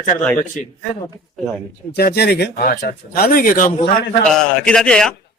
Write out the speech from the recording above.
चार चार है क्या? चालू है क्या काम को? किती जाती आहे या?